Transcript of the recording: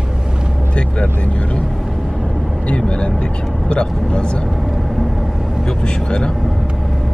Tekrar deniyorum. İvmelendik. Bıraktım gazı. Yokuş yukarı.